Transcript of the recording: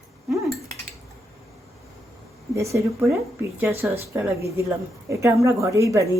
হ্যাঁ, বেসের উপরে পিৎজা সসটা লাগিয়ে দিলাম। এটা আমরা ঘরেই বানিয়ে।